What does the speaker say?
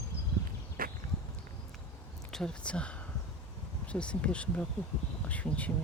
Czerwca w 1941 roku Oświęcimiu.